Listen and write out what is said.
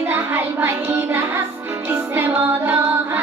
Гальма і на газ, тиснемо до.